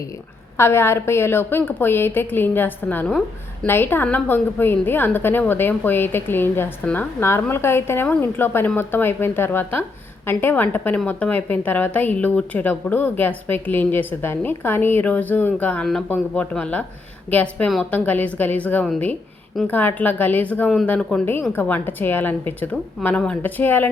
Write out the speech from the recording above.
అవి ఆరిపోయేలోపు ఇంకా పొయ్యి అయితే క్లీన్ చేస్తున్నాను. నైట్ అన్నం పొంగిపోయింది, అందుకనే ఉదయం పొయ్యి అయితే క్లీన్ చేస్తున్నా. నార్మల్గా అయితేనేమో ఇంట్లో పని మొత్తం అయిపోయిన తర్వాత, అంటే వంట పని మొత్తం అయిపోయిన తర్వాత ఇల్లు ఊడ్చేటప్పుడు గ్యాస్ పై క్లీన్ చేసేదాన్ని. కానీ ఈరోజు ఇంకా అన్నం పొంగిపోవటం వల్ల గ్యాస్ పై మొత్తం గలీజ్ గలీజ్గా ఉంది. ఇంకా అట్లా గలీజ్గా ఉందనుకోండి ఇంకా వంట చేయాలనిపించదు. మనం వంట చేయాలంటే.